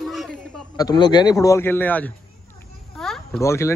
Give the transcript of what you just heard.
तुम लोग गए नहीं फुटबॉल खेलने आज? फुटबॉल खेलने?